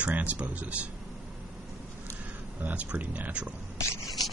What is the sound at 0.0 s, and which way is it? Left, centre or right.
Speech, right.